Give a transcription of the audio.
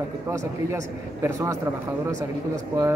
Que todas aquellas personas trabajadoras agrícolas puedan